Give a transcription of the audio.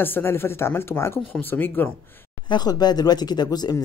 السنة اللي فاتت عملته معاكم 500 جرام. هاخد بقى دلوقتي كده جزء من.